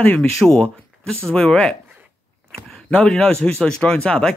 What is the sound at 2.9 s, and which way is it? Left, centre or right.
Speech, centre.